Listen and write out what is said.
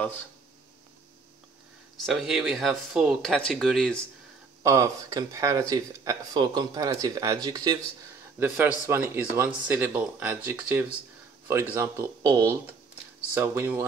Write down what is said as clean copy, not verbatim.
So here we have four categories of comparative adjectives. The first one is one syllable adjectives, for example, old. So when we